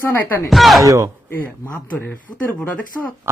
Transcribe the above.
নাই তানে। আয়ো। এ মাপ ধরে ফুতের বুড়া দেখছ?